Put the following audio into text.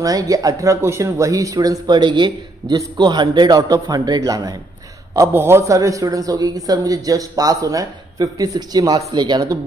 है। ये 18 क्वेश्चन वही स्टूडेंट्स पढ़ेंगे जिसको 100 आउट ऑफ 100 लाना है। अब बहुत सारे स्टूडेंट्स हो गए कि सर मुझे जस्ट पास होना है, 50-60 मार्क्स लेके आना, तो।